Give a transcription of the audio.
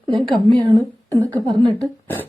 ഞാൻ കമ്മിയാണ് എന്നൊക്കെ പറഞ്ഞിട്ട്.